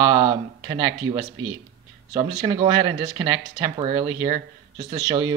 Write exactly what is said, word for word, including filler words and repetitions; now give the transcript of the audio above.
um, connect U S B. So I'm just gonna go ahead and disconnect temporarily here just to show you.